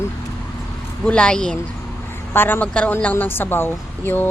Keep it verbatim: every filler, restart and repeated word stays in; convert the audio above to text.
Gulayin para magkaroon lang ng sabaw yung